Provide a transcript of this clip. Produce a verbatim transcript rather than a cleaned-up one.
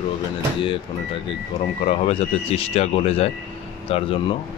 ওভেনে দিয়ে এখন এটাকে গরম করা হবে যাতে চিজটা গলে যায় তার জন্য।